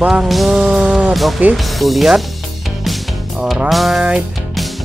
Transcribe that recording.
Banget. Oke, tuh lihat. Alright.